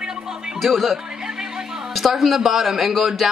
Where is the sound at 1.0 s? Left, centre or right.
Centre.